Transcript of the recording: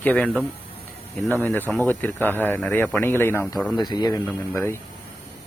வேண்டும். இன்னும் இந்த சமூகத்திற்காக நிறைய பணிகளை நாம் தொடர்ந்து செய்ய வேண்டும் என்பதை.